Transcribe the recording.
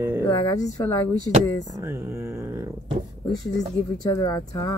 Like, I just feel like we should just give each other our time.